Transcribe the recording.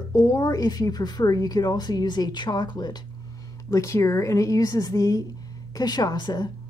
Or if you prefer, you could also use a chocolate liqueur, and it uses the cachaça.